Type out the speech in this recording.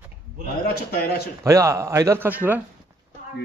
Daire açık, daire açık. Dayı, Aydar kaç lira?